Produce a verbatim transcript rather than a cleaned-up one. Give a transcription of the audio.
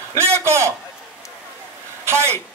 呢一個係。